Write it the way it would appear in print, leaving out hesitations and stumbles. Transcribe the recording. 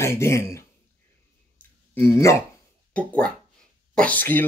Biden. Non. Poukwa? Paske.